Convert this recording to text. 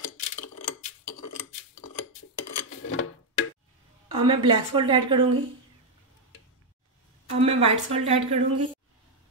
अब मैं black salt add करूँगी। अब मैं white salt add करूँगी।